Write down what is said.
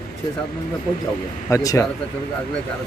6-7 minute में पहुंच जाओगे। अच्छा। चार रास्ता चढ़ के अगले चार।